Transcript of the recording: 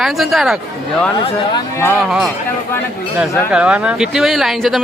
છે ને તારક? જવાનું છે. હા. દર્શન કરવાના. કેટલી બધી લાઈન છે તમે?